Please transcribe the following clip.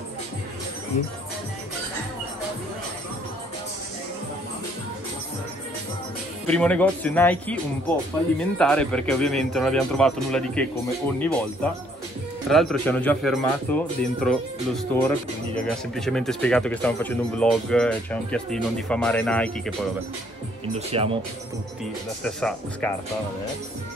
Primo negozio Nike, un po' fallimentare perché ovviamente non abbiamo trovato nulla di che come ogni volta. Tra l'altro ci hanno già fermato dentro lo store, quindi gli abbiamo semplicemente spiegato che stavamo facendo un vlog e ci hanno chiesto di non diffamare Nike, che poi vabbè, indossiamo tutti la stessa scarpa, vabbè.